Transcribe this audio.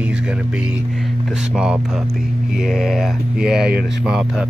He's gonna be the small puppy. Yeah, you're the small puppy.